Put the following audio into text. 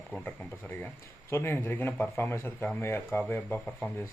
ఉంటారు కంపల్సరీగా. సో నేను జరిగిన పర్ఫార్మెన్స్ అది కావ్య బాగా పర్ఫామ్ చేసింది.